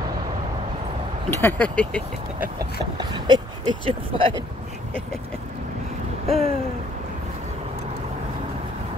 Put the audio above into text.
It's your fun.